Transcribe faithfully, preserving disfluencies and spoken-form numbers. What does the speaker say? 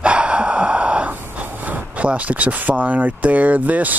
Plastics are fine right there. This